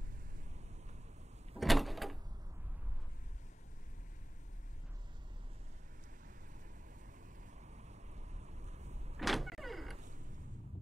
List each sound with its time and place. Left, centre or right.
1.6 s door: centre
7.7 s vehicle: right
9.2 s power windows: centre